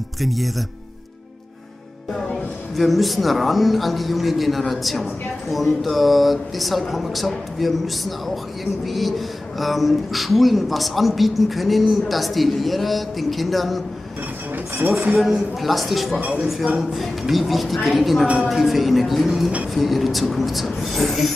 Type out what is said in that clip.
Premiere. Wir müssen ran an die junge Generation und deshalb haben wir gesagt, wir müssen auch irgendwie Schulen was anbieten können, dass die Lehrer den Kindern vorführen, plastisch vor Augen führen, wie wichtig regenerative Energien für ihre Zukunft sind.